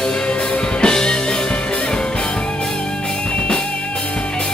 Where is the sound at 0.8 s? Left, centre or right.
Left.